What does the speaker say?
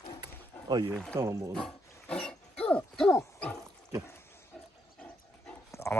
Ayı tamam oğlum. Gel. Ama.